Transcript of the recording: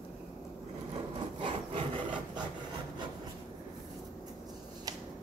(no speech)